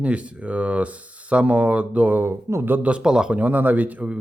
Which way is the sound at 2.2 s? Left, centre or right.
Right.